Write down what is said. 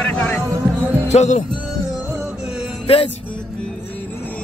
चलो चलो तेज।